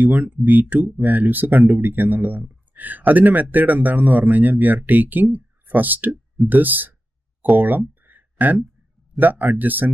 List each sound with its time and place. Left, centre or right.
0.0 s speech: right
8.0 s a sound: right
9.1 s speech: right